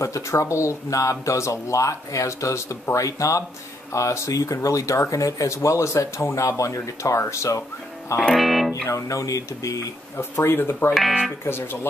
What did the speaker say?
But the treble knob does a lot, as does the bright knob. So you can really darken it, as well as that tone knob on your guitar. So, you know, no need to be afraid of the brightness because there's a lot.